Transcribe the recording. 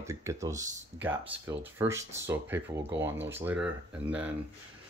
To get those gaps filled first, so paper will go on those later, and then